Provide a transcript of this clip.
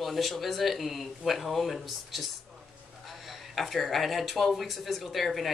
Initial visit and went home and was just, after I had had 12 weeks of physical therapy and I